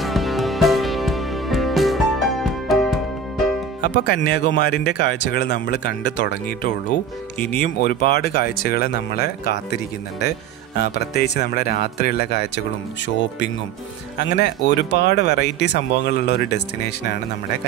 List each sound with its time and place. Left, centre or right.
0.0 s music: centre
3.8 s speech: left